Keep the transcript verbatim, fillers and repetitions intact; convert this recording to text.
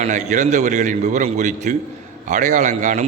இறந்தவர்களின் விவரம் குறித்து அடையாளம் காணும்.